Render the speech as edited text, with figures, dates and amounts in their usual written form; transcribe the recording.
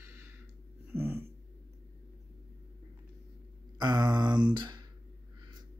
And